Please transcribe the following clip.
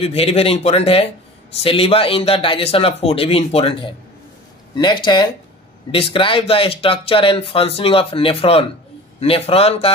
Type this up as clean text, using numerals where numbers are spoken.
Very very important है। Saliva in the digestion of food, ये भी इंपॉर्टेंट है। नेक्स्ट है describe the structure and functioning of nephron. Nephron का